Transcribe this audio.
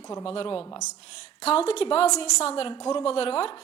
Korumaları olmaz. Kaldı ki bazı insanların korumaları var.